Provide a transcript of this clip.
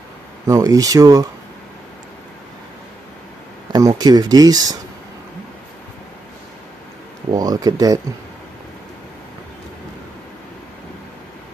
No issue. I'm okay with this. Wow, look at that.